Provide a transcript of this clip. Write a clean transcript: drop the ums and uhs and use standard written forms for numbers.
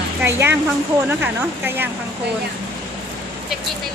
ไก่ย่างพังโคนเนาะค่ะเนาะไก่ย่างพังโคน จะกินใน